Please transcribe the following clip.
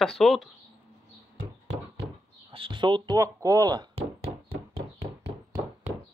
Tá solto. Acho que soltou a cola.